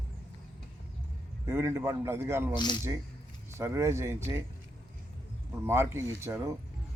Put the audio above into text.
Revenue department అధికారులు పంపించి survey చేయించి ఇప్పుడు మార్కింగ్ ఇచ్చారు.